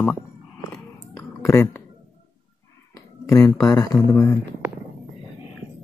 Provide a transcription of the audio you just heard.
Keren. Keren parah teman-teman.